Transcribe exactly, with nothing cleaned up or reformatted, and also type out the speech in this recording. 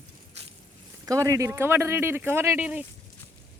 Cover ಹಿಡೀರಿ, cover ಹಿಡೀರಿ, cover ಹಿಡೀರಿ.